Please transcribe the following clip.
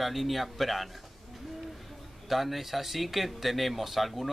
La línea Prana. Tan es así que tenemos algunos.